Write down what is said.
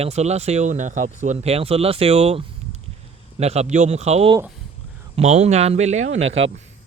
งโซลาร์เซลล์นะครับ ส่วนแผงโซลาร์เซลล์ นะครับโยมเขา เหมางานไว้แล้วนะครับ